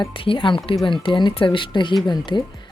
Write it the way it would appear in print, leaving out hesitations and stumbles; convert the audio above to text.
ही आमटी बनते आणि चविष्टही बनते.